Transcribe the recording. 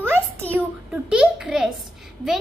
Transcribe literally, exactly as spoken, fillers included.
Request you to take rest. When